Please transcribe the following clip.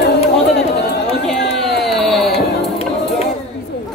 お、出た出た出た、オッケー。